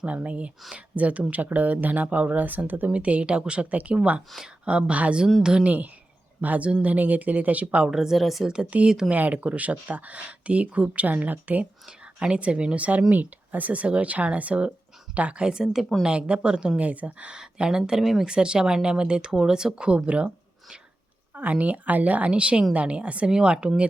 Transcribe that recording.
नाही आहे. जर तुमच्याकडं धना पावडर असेल तर तुम्ही तेही टाकू शकता किंवा भाजून धने घेतलेले त्याची पावडर जर असेल तर तीही तुम्ही ॲड करू शकता, ती खूप छान लागते. आणि चवीनुसार मीठ, असं सगळं छान असं टाकायचं आणि ते पुन्हा एकदा परतून घ्यायचं. त्यानंतर मी मिक्सरच्या भांड्यामध्ये थोडंसं खोबरं आणि आलं आणि शेंगदाणे असं मी वाटून घेतलं.